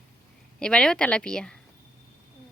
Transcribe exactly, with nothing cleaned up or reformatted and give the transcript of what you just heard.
এবারেও তেলাপিয়া।